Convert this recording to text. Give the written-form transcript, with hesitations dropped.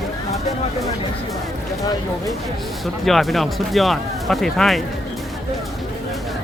สุดยอดพี่น้องสุดยอดประเทศไทย。